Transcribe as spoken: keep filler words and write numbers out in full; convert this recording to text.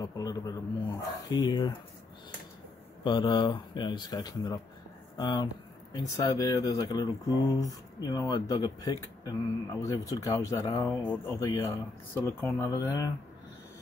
Up a little bit more here, but uh, yeah, I just gotta clean it up. Um, inside there, there's like a little groove. You know, I dug a pick and I was able to gouge that out, all, all the uh, silicone out of there.